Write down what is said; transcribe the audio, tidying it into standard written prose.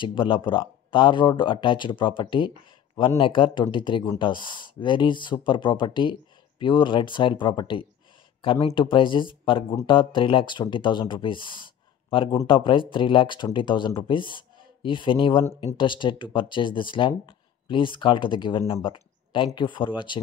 Chikballapura. Tar road attached property, 1 acre 23 guntas. Very super property, pure red soil property. Coming to prices, per gunta 3,20,000 rupees. Per gunta price 3,20,000 rupees. If anyone interested to purchase this land, please call to the given number. Thank you for watching.